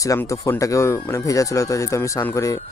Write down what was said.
ছিলাম, তো ফোনটাকেও মানে ভেজা ছিল, তো যেহেতু আমি স্নান করে।